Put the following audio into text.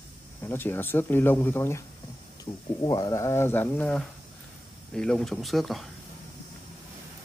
Nó chỉ là xước ni lông thôi các bác nhé. Chủ cũ họ đã dán ni lông chống xước rồi.